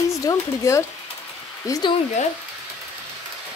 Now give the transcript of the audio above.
He's doing pretty good. He's doing good.